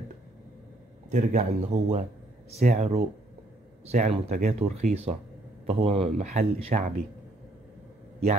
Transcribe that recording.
ترجع إن هو سعر منتجاته رخيصة، فهو محل شعبي.